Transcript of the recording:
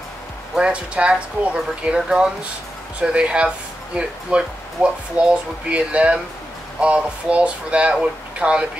Lancer Tactical, they're beginner guns, so they have, you know, like what flaws would be in them. The flaws for that would kind of be